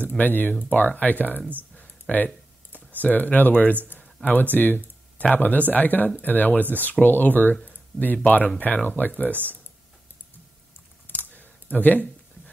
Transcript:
Menu bar icons, right? So in other words, I want to tap on this icon and then I want it to scroll over the bottom panel like this. Okay.